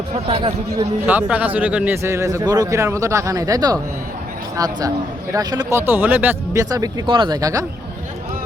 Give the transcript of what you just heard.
টাকা চুরি করে নিয়ে। সব টাকা চুরি করে নিয়ে চলে গেছে, গরু কেনার মতো টাকা নেই, তাই তো? আচ্ছা, এটা আসলে কত হলে বেচা বিক্রি করা যায় কাকা?